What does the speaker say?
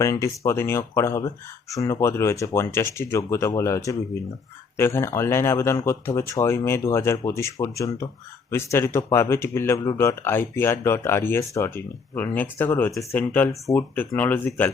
Apprentice পদে নিয়োগ করা হবে। শূন্য পদ রয়েছে 50টি, যোগ্যতা বলা হয়েছে বিভিন্ন। তো এখানে অনলাইন আবেদন করতে হবে 6 মে 2025 পর্যন্ত। বিস্তারিত পাবে www.ipr.res.in। Next দেখো রয়েছে central food technological.